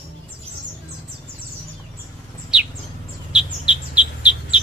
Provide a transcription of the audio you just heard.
(no speech)